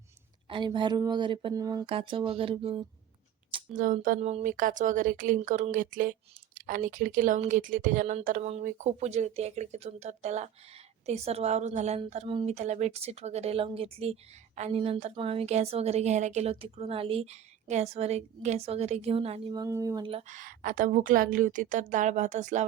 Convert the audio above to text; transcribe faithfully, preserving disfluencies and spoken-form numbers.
आणि बाहेरून वगैरे पण मग काचं वगैरे जाऊन पण मग मी काच वगैरे क्लीन करून घेतले आणि खिडकी लावून घेतली. त्याच्यानंतर मग मी खूप उजेड होती या खिडकीतून, तर त्याला ते सर्व आवरून झाल्यानंतर मग मी त्याला बेडशीट वगैरे लावून घेतली. आणि नंतर मग आम्ही गॅस वगैरे घ्यायला गेलो, तिकडून आली गॅसवर गॅस वगैरे घेऊन. आणि मग मी म्हटलं आता भूक लागली होती तर डाळ भातच लावा.